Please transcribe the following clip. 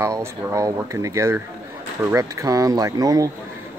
We're all working together for Repticon like normal.